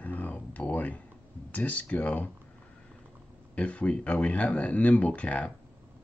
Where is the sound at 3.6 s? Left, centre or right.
Left.